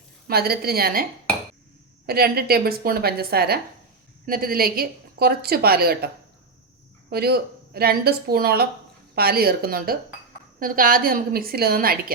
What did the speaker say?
മധുരത്തിന് ഞാൻ ഒരു 2 ടേബിൾ സ്പൂൺ പഞ്ചസാര, എന്നിട്ടിതിലേക്ക് കുറച്ച് പാല് കേട്ടോ, ഒരു 2 സ്പൂണോളം പാല് ചേർക്കുന്നുണ്ട്. എന്നിട്ട് ആദ്യം നമുക്ക് മിക്സിയിലൊന്ന് അടിക്കാം.